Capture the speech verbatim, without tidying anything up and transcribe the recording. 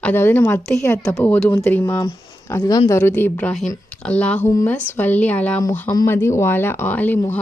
அதாவது நம்ம அத்தஹியாத்தப்போ ஓதுவோம் தெரியுமா, அதுதான் தருதி இப்ராஹிம். அல்லாஹும்ம ஸ்வல்லி அலா முஹம்மதி வாலா ஆலி முஹ.